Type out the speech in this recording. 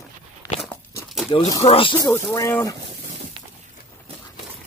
It goes across, it goes around.